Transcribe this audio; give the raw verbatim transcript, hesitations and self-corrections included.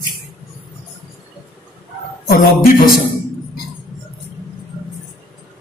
ରବି ଫସଲ।